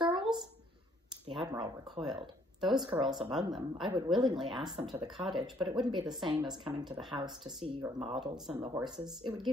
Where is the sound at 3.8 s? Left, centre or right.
Centre.